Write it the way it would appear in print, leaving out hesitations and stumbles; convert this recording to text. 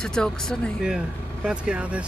To dogs, doesn't he? Yeah, about to get out of this.